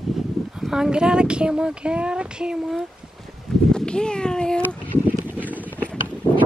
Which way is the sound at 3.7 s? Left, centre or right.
Left.